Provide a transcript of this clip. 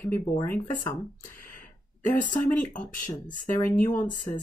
Can be boring for some. There are so many options. There are nuances.